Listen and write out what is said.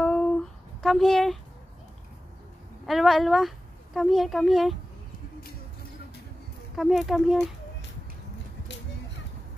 Come here. Elwa, Elwa. Come here, come here. Come here, come here.